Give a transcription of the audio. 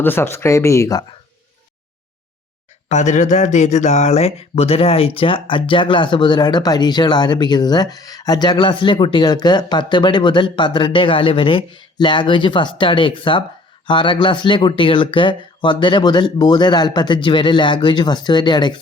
ഒന്ന് സബ്സ്ക്രൈബ് ചെയ്യുക. 11-ാം തീയതി നാളെ ബുധനാഴ്ച അഞ്ചാം ക്ലാസ് മുതലാണ് പരീക്ഷകൾ ആരംഭിക്കുന്നത്. അഞ്ചാം ക്ലാസ്സിലെ കുട്ടികൾക്ക് 10 മണി മുതൽ 12:15 വരെ ലാംഗ്വേജ് ഫസ്റ്റാണ് എക്സാം. ആറാം ക്ലാസ്സിലെ കുട്ടികൾക്ക് 1:30 മുതൽ 3:45 വരെ ലാംഗ്വേജ് ഫസ്റ്റ് തന്നെയാണ്.